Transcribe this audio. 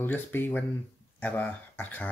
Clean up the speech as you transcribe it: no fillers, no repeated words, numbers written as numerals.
It'll just be whenever I can.